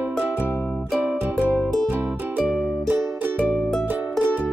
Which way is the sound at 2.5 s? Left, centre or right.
Centre.